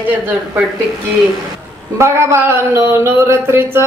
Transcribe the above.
झटपट टिक्की. बघा बाळांनो, नवरात्रीचं.